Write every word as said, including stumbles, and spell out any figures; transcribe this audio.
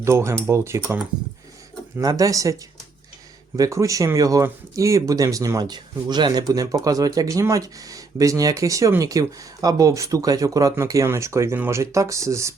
Довгим болтиком на десять. Викручуємо його і будемо знімати. Вже не будемо показувати, як знімати, без ніяких сйомників, або обстукати акуратно кийоночкою, він може так.